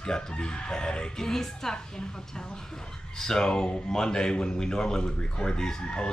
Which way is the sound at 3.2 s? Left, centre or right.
Centre.